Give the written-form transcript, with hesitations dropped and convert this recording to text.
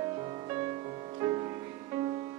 (no speech)